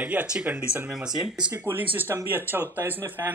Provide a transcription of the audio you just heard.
अच्छी कंडीशन में मशीन। इसकी कूलिंग सिस्टम भी अच्छा होता है, इसमें फैन।